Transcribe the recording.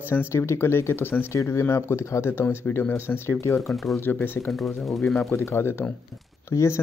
Sensitivity को लेके तो सेंसिटिविटी भी मैं आपको दिखा देता हूँ इस वीडियो में, और सेंसिटिविटी और कंट्रोल जो बेसिक कंट्रोल्स हैं वो भी मैं आपको दिखा देता हूँ। तो ये।